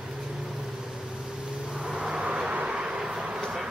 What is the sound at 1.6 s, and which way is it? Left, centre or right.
Vehicle, centre.